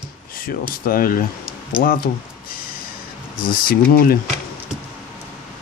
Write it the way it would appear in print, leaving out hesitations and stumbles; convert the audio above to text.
Все, вставили плату, застегнули.